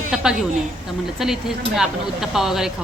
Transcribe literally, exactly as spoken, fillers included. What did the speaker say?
उत्तप्पा घेऊन ये. तर म्हटलं चल, इथेच आपण उत्तप्पा वगैरे खाऊ.